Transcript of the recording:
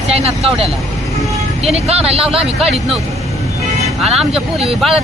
चायनात कावड्याला त्यांनी काढायला लावलं, आम्ही काढीत नव्हतो आणि आमच्या पोरी बाळ.